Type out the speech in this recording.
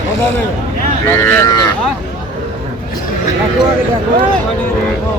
দেখো।